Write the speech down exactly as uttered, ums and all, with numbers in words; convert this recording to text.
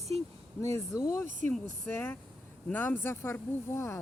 Осінь не зовсім усе нам зафарбувала.